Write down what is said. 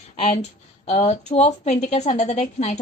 And Two of Pentacles under the deck, Knight.